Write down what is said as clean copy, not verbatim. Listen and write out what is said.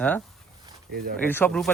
হ্যাঁ, এই সব রূপালী।